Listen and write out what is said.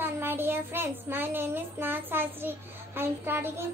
And my dear friends, my name is Nag Sasri. I am studying in